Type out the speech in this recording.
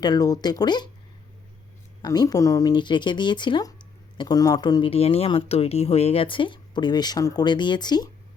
লোতে করে আমি 15 মিনিট রেখে দিয়েছিলাম। এখন মটন বিরিয়ানি আমার তৈরি হয়ে গেছে, পরিবেশন করে দিয়েছি।